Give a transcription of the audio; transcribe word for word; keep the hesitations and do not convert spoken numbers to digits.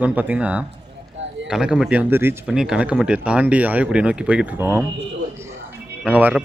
பார்த்தீங்கன்னா கணக்கம்பட்டியை வந்து ரீச் பண்ணி கணக்கம்பட்டியை தாண்டி ஆயக்குடியை நோக்கி போய்கிட்டு இருக்கோம். நாங்கள் வர்ற.